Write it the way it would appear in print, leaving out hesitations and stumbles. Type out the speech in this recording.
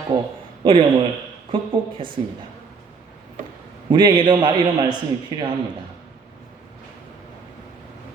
어려움을 극복했습니다. 우리에게도 이런 말씀이 필요합니다.